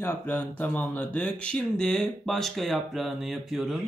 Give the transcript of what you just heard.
Yaprağını tamamladık. Şimdi başka yaprağını yapıyorum.